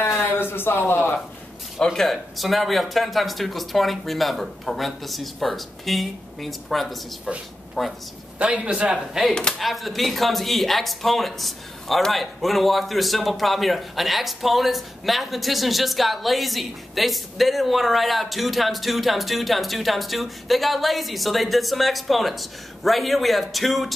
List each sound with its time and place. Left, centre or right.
0.0 s a sound: left
2.0 s a man's voice: centre
8.4 s a man's voice: centre
9.3 s speech: centre
9.6 s speech: centre